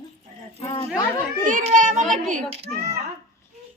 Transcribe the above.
तीन वेळा म्हणा की.